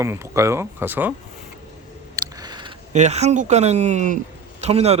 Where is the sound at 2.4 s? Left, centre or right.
Centre.